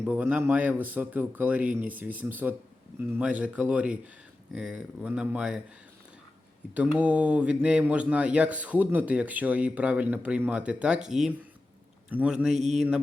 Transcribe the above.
Бо вона має високу калорійність, 800 майже калорій вона має. І тому від неї можна як схуднути, якщо її правильно приймати, так і можна і